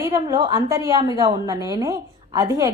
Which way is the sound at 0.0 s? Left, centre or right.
Centre.